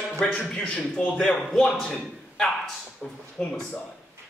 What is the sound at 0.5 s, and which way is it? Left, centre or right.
Speech, centre.